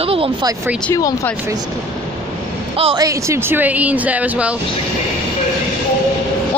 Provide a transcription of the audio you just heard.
Another 153, two 153s. Oh, 82 218s there as well.